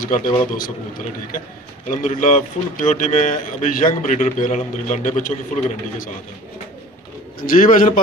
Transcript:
काटे वाला दोस्तों कबूतर है, ठीक है। अल्हम्दुलिल्लाह फुल प्योरिटी में अभी young breeder pair, अल्हम्दुलिल्लाह अंडे बच्चों की फुल गारंटी के साथ है जी भाईजान।